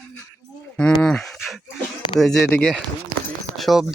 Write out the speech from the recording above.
তো এই যে এদিকে সব।